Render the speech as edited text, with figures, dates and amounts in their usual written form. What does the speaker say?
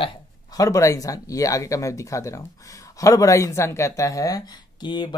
है, हर बड़ा इंसान, ये आगे का मैं दिखा दे रहा हूँ, हर बड़ा इंसान कहता है कि।